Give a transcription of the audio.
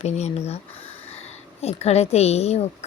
ఒపీనియన్గా. ఎక్కడైతే ఏ ఒక్క.